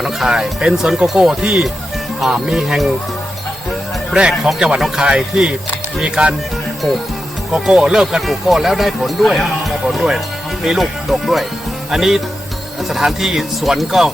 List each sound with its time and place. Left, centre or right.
0.0 s speech: centre
4.1 s speech: centre
7.7 s speech: centre
8.2 s speech: centre